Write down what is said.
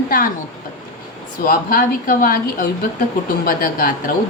ಸಂತಾನೋತ್ಪತ್ತಿ. ಸ್ವಾಭಾವಿಕವಾಗಿ ಅವಿಭಕ್ತ ಕುಟುಂಬದ ಗಾತ್ರವು.